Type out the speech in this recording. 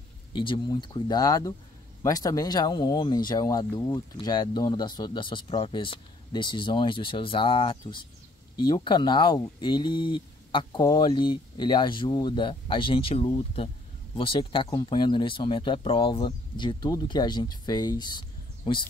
E de muito cuidado, mas também já é um homem, já é um adulto, já é dono das suas próprias decisões, dos seus atos. E o canal, ele acolhe, ele ajuda, a gente luta. Você que está acompanhando nesse momento é prova de tudo que a gente fez.